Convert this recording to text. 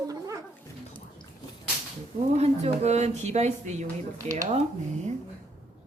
그리고 한쪽은 device 이용해 볼게요. 네.